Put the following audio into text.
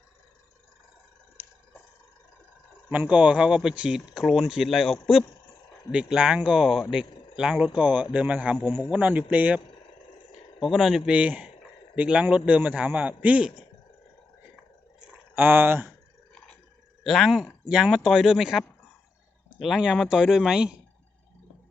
มันก็เขาก็ไปฉีดโคลนฉีดอะไรออกปุ๊บ เด็กล้างรถก็เดินมาถามผมผมก็นอนอยู่เปลครับ ผมก็นอนอยู่เปล เด็กล้างรถเดินมาถามว่า พี่ ล้างยางมะตอยด้วยไหมครับ ล้างยางมะตอยด้วยไหม